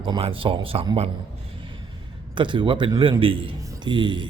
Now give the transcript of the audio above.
ประมาณ 2-3 วัน ก็ถือว่าเป็นเรื่องดีที่